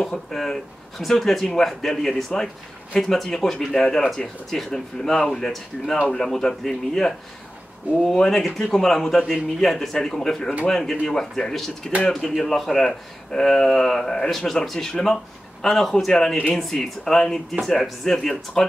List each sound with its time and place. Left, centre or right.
0.0 s speech: centre